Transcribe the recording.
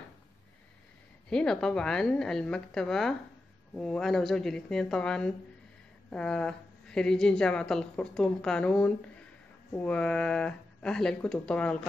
هنا طبعا المكتبة، وأنا وزوجي الاثنين طبعا خريجين جامعة الخرطوم قانون، وأهل الكتب طبعا.